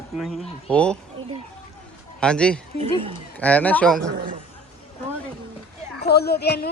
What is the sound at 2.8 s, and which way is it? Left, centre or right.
Speech, centre.